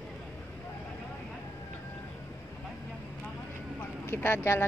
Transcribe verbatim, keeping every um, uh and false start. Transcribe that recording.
Kita jalan.